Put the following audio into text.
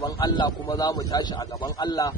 Gaban Allah kuma za mu tashi a gaban Allah.